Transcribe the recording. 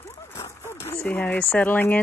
See how he's settling in?